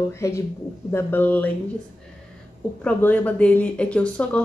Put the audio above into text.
Red Bull da Blends. O problema dele é que eu só gosto.